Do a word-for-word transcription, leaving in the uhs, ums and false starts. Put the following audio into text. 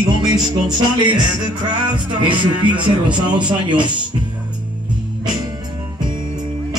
Gómez González en sus quince rosados años.